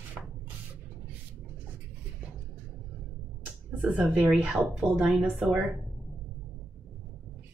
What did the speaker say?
This is a very helpful dinosaur.